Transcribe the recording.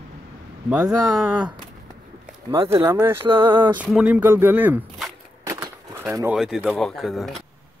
מה זה? למה יש לה 80 גלגלים? בחיים לא ראיתי דבר כזה.